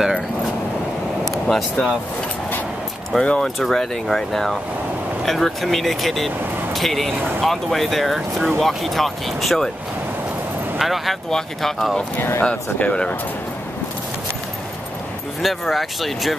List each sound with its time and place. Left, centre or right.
1.3 s speech: centre
3.2 s speech: centre
3.4 s speech: centre
10.8 s speech: centre
12.2 s speech: left
12.4 s speech: centre
15.4 s speech: centre